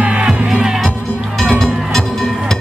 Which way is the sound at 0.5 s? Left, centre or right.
Centre.